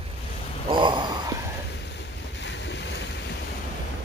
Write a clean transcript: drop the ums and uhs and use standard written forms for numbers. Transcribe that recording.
Oh.